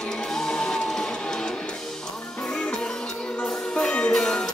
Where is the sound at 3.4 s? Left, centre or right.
Left.